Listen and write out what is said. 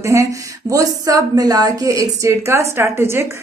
हैं, वो सब मिला के एक स्टेट का स्ट्रैटेजिक।